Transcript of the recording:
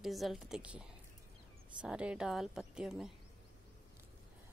Result देखिए सारे डाल पत्तियों में।